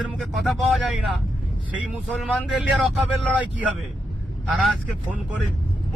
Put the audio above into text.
মুখে কথা পাওয়া যায় না, সেই মুসলমানদের নিয়ে ওয়াকফের লড়াই কি হবে? তারা আজকে ফোন করে।